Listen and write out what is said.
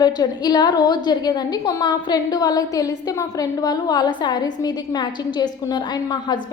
చేయడం, ఇలా రోజు జరిగేదండి. మా ఫ్రెండ్ వాళ్ళకి తెలిస్తే మా ఫ్రెండ్ వాళ్ళు వాళ్ళ శారీస్ మీదకి మ్యాచింగ్ చేసుకున్నారు. అండ్ మా హస్బెండ్.